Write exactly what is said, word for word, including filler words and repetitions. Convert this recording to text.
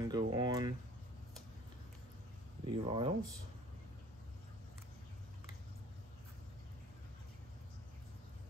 Go on the vials.